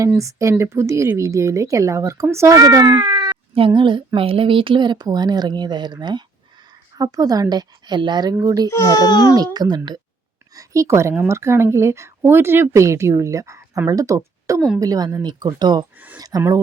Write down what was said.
Friends, എന്റെ പുതിയൊരു വീഡിയോയിലേക്ക് എല്ലാവർക്കും സ്വാഗതം. ഞങ്ങൾ മേലെ വീട്ടിൽ വരെ പോകാൻ ഇറങ്ങിയതായിരുന്നേ. അപ്പോൾ ദാണ്ടേ എല്ലാവരും കൂടി നിരന്ന് നിൽക്കുന്നുണ്ട്. ഈ കുരങ്ങന്മാർക്കാണെങ്കിൽ ഒരു പേടിയുമില്ല. നമ്മളുടെ തൊട്ട് മുമ്പിൽ വന്ന് നിൽക്കും കേട്ടോ. നമ്മൾ.